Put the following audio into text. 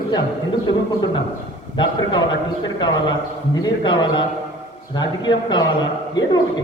వచ్చాం? ఎందుకు చదువుకుంటున్నాం? డాక్టర్ కావాలా, టీచర్ కావాలా, ఇంజనీర్ కావాలా, రాజకీయం కావాలా, ఏదో ఒకటి.